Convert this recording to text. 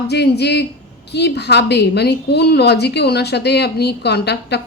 ভাবছেন যে কীভাবে, মানে কোন লজিকে ওনার সাথে আপনি কন্ট্যাক্টটা।